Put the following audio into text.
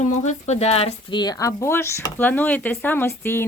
Господарстві або ж плануєте самостійно.